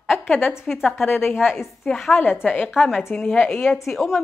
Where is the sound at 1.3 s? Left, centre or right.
Centre.